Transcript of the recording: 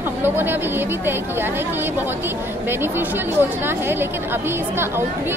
हम लोगों ने अभी ये भी तय किया है कि ये बहुत ही बेनिफिशियल योजना है, लेकिन अभी इसका आउटरीच।